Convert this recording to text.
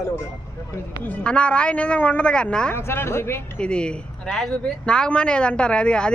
అన్న రాయి నిజంగా ఉండదు కన్నా, ఇది నాగమణి ఏది అంటారు అది.